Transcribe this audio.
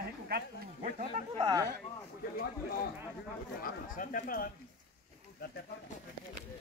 O gato, o boitão tá por lá. Só até pra lá. Dá até pra lá.